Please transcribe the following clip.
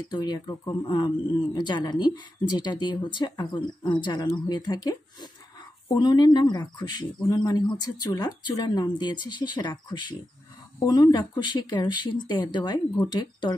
তৈরি একরকম জ্বালানি, যেটা দিয়ে হচ্ছে আগুন জ্বালানো হয়ে থাকে। উনুনের নাম রাক্ষসী। উনুন মানে হচ্ছে চুলা, চুলার নাম দিয়েছে শেষে রাক্ষসী। উনুন রাক্ষসী কেরোসিন তেল দেওয়ায় ঘটে।